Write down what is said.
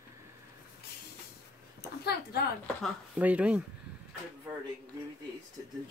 I'm playing with the dog. Huh? What are you doing? Converting DVDs to digital.